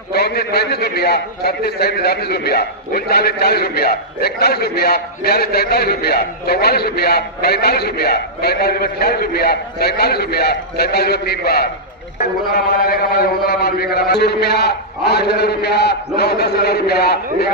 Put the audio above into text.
34, 35 रुपया, 36, 37, 38 रुपया, 39, 40 रुपया, 41 रुपया, 42, 43 रुपया, 44 रुपया, 45 रुपया, 46 रुपया, 45 रुपया, 47 रुपया, 47 रुपया, 3 बार। उतना माल आएगा, उतना माल बिक रहा है। रुपया, 8,000 रुपया, 9, 10,000 रुपया।